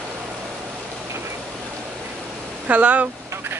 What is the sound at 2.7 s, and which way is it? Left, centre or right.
Speech, right.